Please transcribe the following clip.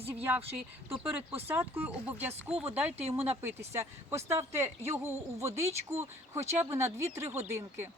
Зів'явший, то перед посадкою обов'язково дайте йому напитися. Поставте його у водичку хоча б на 2-3 годинки.